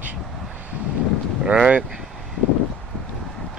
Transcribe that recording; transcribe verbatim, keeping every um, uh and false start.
Alright.